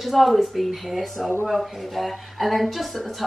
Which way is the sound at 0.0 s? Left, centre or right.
Centre.